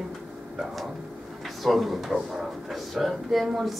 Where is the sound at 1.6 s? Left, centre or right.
Centre.